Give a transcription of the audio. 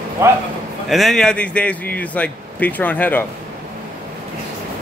What? And then you have these days where you just like beat your own head up.